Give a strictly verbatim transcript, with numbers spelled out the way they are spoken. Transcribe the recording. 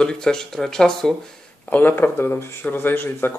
Do lipca jeszcze trochę czasu, ale naprawdę będę musiał się rozejrzeć za